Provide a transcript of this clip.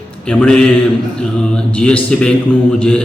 એમણે જીએસસી બેંકનું જે